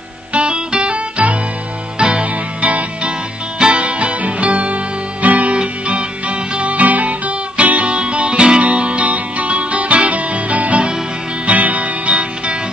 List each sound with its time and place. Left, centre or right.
0.3 s music: right
2.0 s music: right
2.6 s music: right
5.6 s music: right
7.9 s music: right
8.6 s music: right